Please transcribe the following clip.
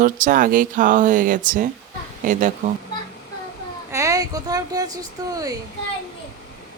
চা আগেই খাওয়া হয়ে গেছে। এই দেখো। এই কোথায় উঠে আছিস তুই?